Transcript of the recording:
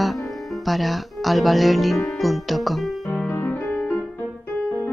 Para albalearning.com.